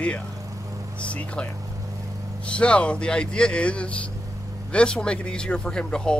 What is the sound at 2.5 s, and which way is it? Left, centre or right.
Speech, centre.